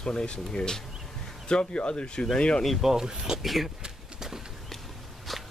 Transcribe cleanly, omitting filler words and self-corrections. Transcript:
Explanation here. Throw up your other shoe, then you don't need both.